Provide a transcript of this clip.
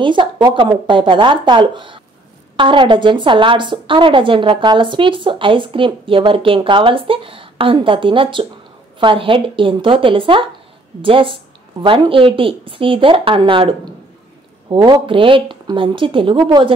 కనీసం ఒక 30 పదార్థాలు, అర డజన్ సలాడ్స్, అర డజన్ రకాల sweets, ice cream, ఎవరికేం కావలిస్తే అంత తినచ్చు. పర్ హెడ్ ఎంతో తెలుసా? జస్ట్ 180 శ్రీధర్ అన్నాడు. ఓ గ్రేట్, మంచి తెలుగు భోజనం.